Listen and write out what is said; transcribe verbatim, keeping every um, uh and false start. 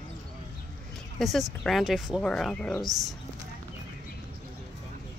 This is Grandiflora rose.